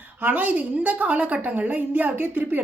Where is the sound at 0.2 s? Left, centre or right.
Right.